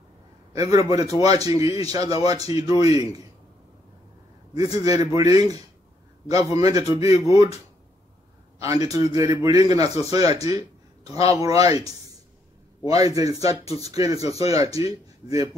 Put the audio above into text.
Everybody to watching each other what he doing. This is the bring government to be good and to the bring na society to have rights. Why they start to scare society, they.